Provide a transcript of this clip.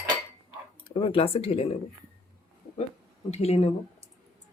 এবার গ্লাসে ঢেলে নেব। এবার ঢেলে নেব।